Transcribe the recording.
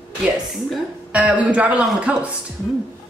Yes. Okay. We would drive along the coast.